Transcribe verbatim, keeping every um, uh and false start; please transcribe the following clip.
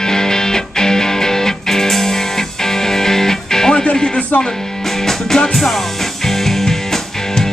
I want to dedicate this song to, to Doug Song.